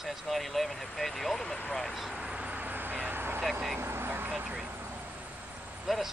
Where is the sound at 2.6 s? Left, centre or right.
Right.